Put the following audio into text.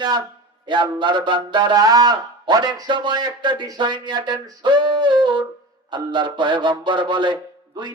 এ আল্লাহর বান্দারা, অনেক সময় একটা বিষয় নিয়ে টেনশন, আল্লাহর পয়গম্বর বলে দুই।